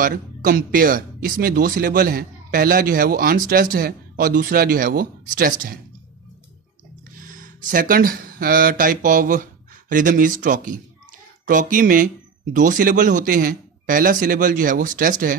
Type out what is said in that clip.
पर कंपेयर, इसमें दो सिलेबल हैं, पहला जो है वो अनस्ट्रेस्ड है और दूसरा जो है वो स्ट्रेस्ड है। Second type of rhythm is trochee. Trochee में दो सिलेबल होते हैं, पहला सिलेबल जो है वो स्ट्रेस्ड है।